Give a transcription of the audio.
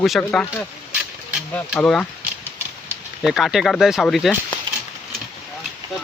बघू शकता, हा बघा, हे काटे काढताय सावरीचे.